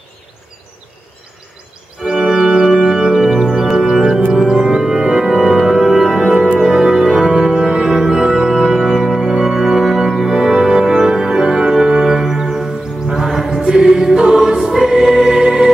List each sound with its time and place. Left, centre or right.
2.2 s music: centre
9.3 s organ: centre
11.7 s music: centre